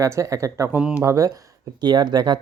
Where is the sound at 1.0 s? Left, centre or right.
Right.